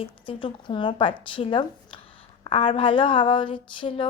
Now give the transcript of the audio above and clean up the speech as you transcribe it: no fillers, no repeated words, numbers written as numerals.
একটু ঘুমও পাচ্ছিল আর ভালো হাওয়াও দিচ্ছিল।